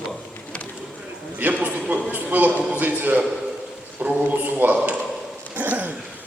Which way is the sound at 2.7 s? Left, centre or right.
Right.